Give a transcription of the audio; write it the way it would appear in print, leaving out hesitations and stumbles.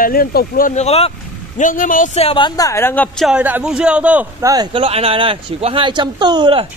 Liên tục luôn nha các bác. Những cái mẫu xe bán tải đang ngập trời tại Vũ Duy Ô tô. Đây, cái loại này này chỉ có 240 thôi.